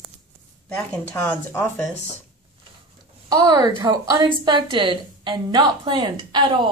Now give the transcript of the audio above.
Back in Todd's office. Arg, how unexpected and not planned at all.